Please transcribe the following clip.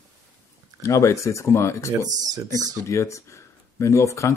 Ja, aber jetzt guck mal, explodiert. Wenn du auf krank